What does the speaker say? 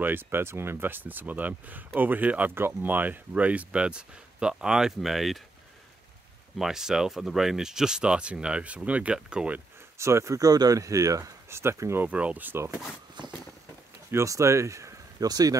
Raised beds. I'm going to invest in some of them. Over here I've got my raised beds that I've made myself, and the rain is just starting now, so we're going to get going. So if we go down here, stepping over all the stuff, you'll see